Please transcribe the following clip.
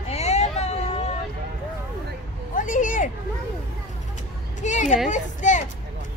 Emma! Only here. Here, the police is there.